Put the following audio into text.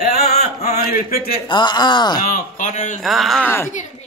You already picked it. Uh-uh. No, Connor is. Uh-uh.